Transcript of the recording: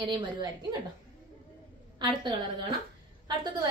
ഇങ്ങനെയും വരുമായിരിക്കും കേട്ടോ. അടുത്ത കളർ കാണാം. അടുത്തത്.